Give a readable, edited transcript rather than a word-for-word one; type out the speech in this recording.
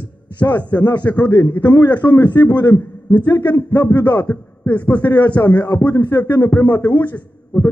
щастя наших родин. І тому, якщо ми всі будемо не тільки наблюдати спостерігачами, а будемо всі активно приймати участь, то